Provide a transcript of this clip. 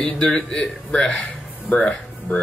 Bruh, bruh, bruh.